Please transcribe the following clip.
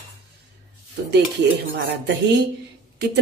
तो देखिए हमारा दही कितना।